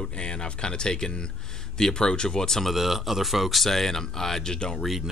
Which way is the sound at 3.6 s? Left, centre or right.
Centre.